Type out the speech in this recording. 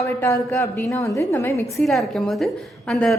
வெட்டாக இருக்குது அப்படின்னா வந்து இந்த மாதிரி மிக்சியில் அரைக்கும் போது அந்த